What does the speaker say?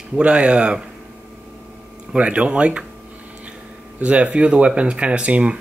What I don't like is that a few of the weapons kind of seem